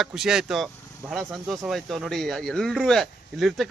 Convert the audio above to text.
ಖುಷಿ ಆಯಿತು, ಬಹಳ ಸಂತೋಷವಾಯಿತು. ನೋಡಿ, ಎಲ್ಲರೂ ಇಲ್ಲಿರ್ತಕ್ಕ.